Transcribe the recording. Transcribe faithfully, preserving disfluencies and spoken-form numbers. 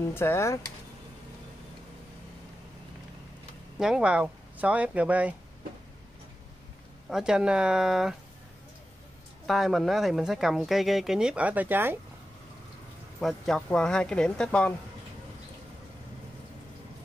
Mình sẽ nhấn vào xóa ép giê bê. Ở trên uh, tay mình á, thì mình sẽ cầm cây cây cây nhíp ở tay trái và chọt vào hai cái điểm test point.